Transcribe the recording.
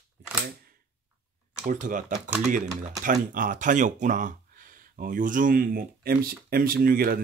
이렇게 볼트가 딱 걸리게 됩니다. 탄이 없구나. 요즘 뭐 M16이라든지.